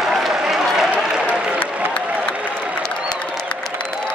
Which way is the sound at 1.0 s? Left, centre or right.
Centre.